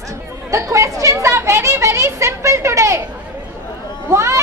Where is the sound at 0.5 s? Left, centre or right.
Right.